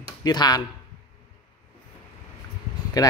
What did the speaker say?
Đi than. Cái này.